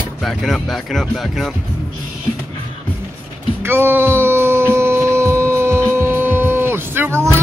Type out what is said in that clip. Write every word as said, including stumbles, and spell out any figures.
Backing up, backing up, backing up. Go! Subaru!